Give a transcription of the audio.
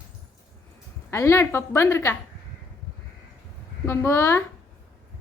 ಅಲ್ಲಿ ನೋಡಿ, ಪಪ್ಪ ಬಂದ್ರಕ ಗೊಂಬು.